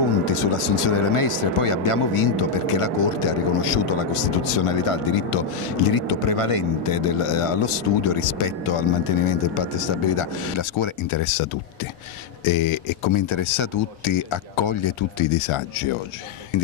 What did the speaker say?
Sull'assunzione delle maestre, poi abbiamo vinto perché la Corte ha riconosciuto la costituzionalità, il diritto prevalente allo studio rispetto al mantenimento del patto di stabilità. La scuola interessa a tutti e come interessa a tutti accoglie tutti i disagi oggi.